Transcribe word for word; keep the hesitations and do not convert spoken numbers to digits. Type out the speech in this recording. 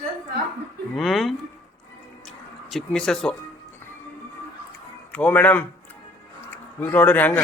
ಹ್ಞೂ, ಚಿಕ್ಕ ಮಿಸ್ಸಸ್ಸು. ಓ ಮೇಡಮ್, ಇವ್ರು ನೋಡ್ರಿ ಹೆಂಗೆ.